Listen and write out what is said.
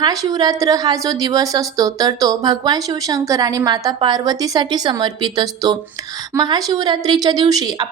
महाशिवरात्र हा जो दिवस असतो तर तो भगवान शिवशंकर आणि माता पार्वतीसाठी समर्पित असतो. महाशिवरात्रीच्या दिवशी.